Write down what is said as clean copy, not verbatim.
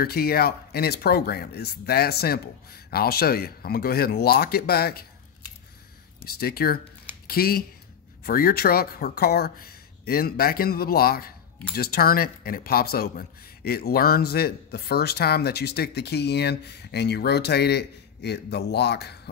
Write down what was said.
Key out, and it's programmed. It's that simple. I'll show you. I'm gonna go ahead and lock it back. You stick your key for your truck or car back into the block. You just turn it and it pops open. It learns it the first time that you stick the key in and you rotate it, the lock